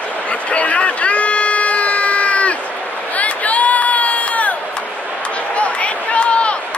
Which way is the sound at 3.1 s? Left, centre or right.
Left.